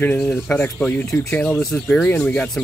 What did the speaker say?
Tuning into the PetExpo YouTube channel. This is Barry, and we got some